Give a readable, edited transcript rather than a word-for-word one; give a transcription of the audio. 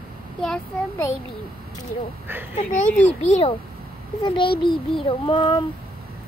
Yes, a baby beetle. It's a baby beetle. It's a baby beetle, Mom.